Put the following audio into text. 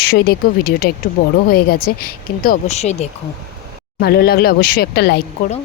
অবশ্যই দেখো, ভিডিওটা একটু বড় হয়ে গেছে, কিন্তু অবশ্যই দেখো। ভালো লাগলে অবশ্যই একটা লাইক করো।